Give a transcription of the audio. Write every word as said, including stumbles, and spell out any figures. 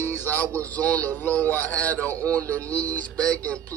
I was on the low, I had her on the knees begging, please.